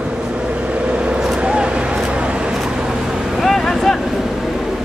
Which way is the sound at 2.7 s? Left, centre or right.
Centre.